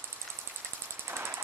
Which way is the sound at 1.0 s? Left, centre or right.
Right.